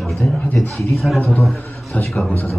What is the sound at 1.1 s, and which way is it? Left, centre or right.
Speech, left.